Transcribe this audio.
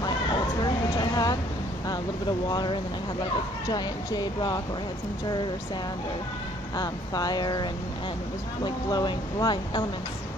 My altar, which I had, a little bit of water, and then I had like a giant jade rock, or I had some dirt or sand or fire, and it was like blowing, why? Elements.